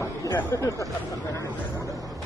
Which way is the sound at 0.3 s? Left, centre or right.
Left.